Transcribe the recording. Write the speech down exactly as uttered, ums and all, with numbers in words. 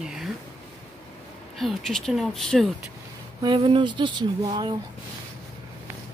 There. Oh, just an old suit. I haven't used this in a while.